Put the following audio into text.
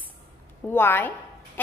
Y.